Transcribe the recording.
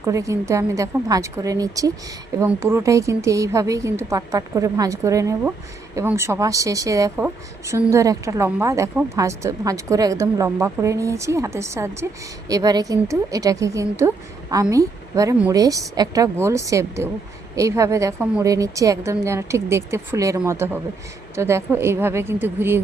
করে কিন্তু আমি দেখো ভাঁজ করে নিচ্ছি এবং পুরোটাই কিন্তু এইভাবেই কিন্তু পাট পাট করে ভাঁজ করে নেব। এবং সবার শেষে দেখো সুন্দর একটা লম্বা দেখো ভাঁজ ভাঁজ করে একদম লম্বা করে নিয়েছি হাতের সাহায্যে। এবারে কিন্তু এটাকে কিন্তু আমি এবারে মুড়ে একটা গোল শেপ দেবো। এইভাবে দেখো মুড়ে নিচ্ছি, একদম যেন ঠিক দেখতে ফুলের মতো হবে। তো দেখো এইভাবে কিন্তু ঘুরিয়ে।